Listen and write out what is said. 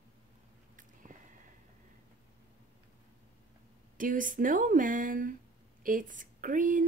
Do snowman. It's green.